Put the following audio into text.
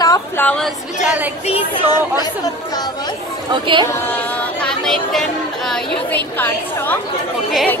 Flowers which are like these so awesome. Flowers. Okay. I make them using cardstock. Okay.